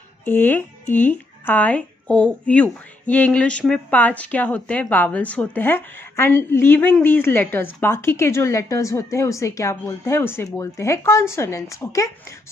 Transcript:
A E I O U. ये English में 5 क्या होते हैं? वावल्स होते हैं। And leaving these letters, बाकी के जो लेटर्स होते हैं उसे क्या बोलते हैं? उसे बोलते हैं कॉन्सोनेंट्स। ओके।